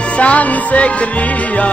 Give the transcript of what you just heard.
Σαν σε κρύα.